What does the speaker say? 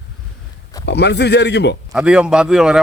മനസ്സിൽ വിചാരിക്കുമ്പോൾ അധികം ബാധ്യത വരാൻ.